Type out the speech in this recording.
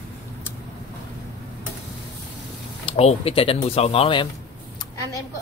Ồ, cái trà chanh mùi sò ngon lắm em. Anh em có.